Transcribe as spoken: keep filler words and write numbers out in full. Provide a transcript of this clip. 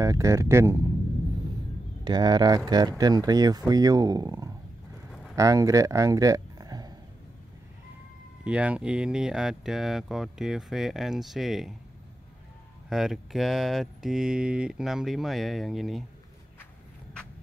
Garden, Dara Garden review anggrek-anggrek. Yang ini ada kode V N C, harga di enam puluh lima ya yang ini.